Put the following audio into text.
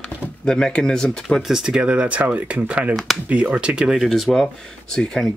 The mechanism to put this together, that's how it can kind of be articulated as well. So you kind of